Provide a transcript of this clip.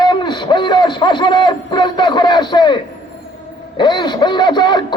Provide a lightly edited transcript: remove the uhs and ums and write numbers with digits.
স্বৈর শাসনের বিরোধিতা করে আসে। এই স্বৈরাচার।